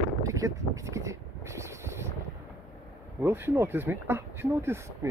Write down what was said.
Kitty cat, kitty kitty. Will she notice me? Ah, she noticed me.